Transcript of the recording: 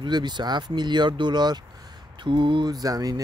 حدود 27 میلیارد دلار تو زمینه.